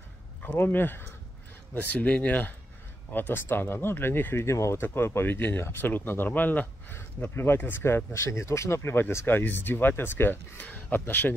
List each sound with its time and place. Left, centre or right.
0.4 s speech: left